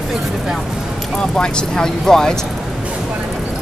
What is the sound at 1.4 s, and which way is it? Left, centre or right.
Speech, centre.